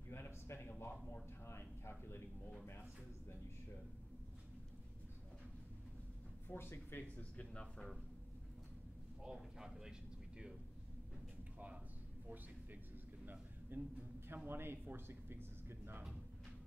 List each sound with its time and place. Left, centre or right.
0.1 s a sound: left
0.7 s speech: left
1.9 s a man's voice: left
6.5 s speech: left
7.2 s speech: left
9.2 s speech: centre
13.2 s a sound: right